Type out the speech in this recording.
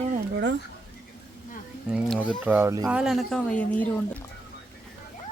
ഉണ്ടോടാ? അത് ട്രാവൽ. കാലനക്കാൻ വയ്യ നീരുകൊണ്ട്.